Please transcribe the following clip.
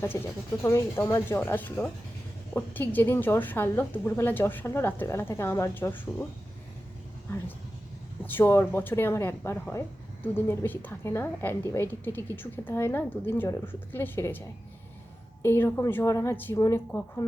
কাছে যাবো। প্রথমেই তোমার জ্বর আসলো, ওর ঠিক যেদিন জ্বর সারলো, দুপুরবেলা জ্বর সারলো, রাত্রেবেলা থেকে আমার জ্বর শুরু। আর জ্বর বছরে আমার একবার হয়, দুদিনের বেশি থাকে না, অ্যান্টিবায়োটিক টেটি কিছু খেতে হয় না, দুদিন জ্বরের ওষুধ খেলে সেরে যায়। এই রকম জ্বর আমার জীবনে কখনো।